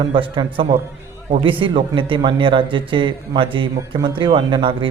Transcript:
बसस्टँडसमोर OBC लोकनेते मान्य राज्याचे माजी मुख्यमंत्री व अन्य नागरी.